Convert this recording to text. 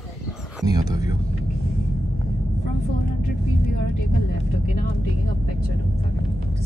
नहीं आता view. From 400 feet we gotta take a left. Okay, now I'm taking a picture. Don't fucking.